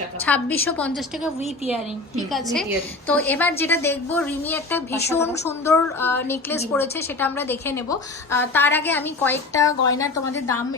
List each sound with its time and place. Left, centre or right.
0.3 s a woman's voice: centre